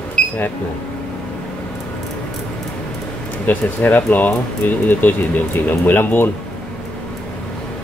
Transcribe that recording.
Set này, chúng ta sẽ set up nó, ví dụ như tôi chỉ điều chỉnh là 15V.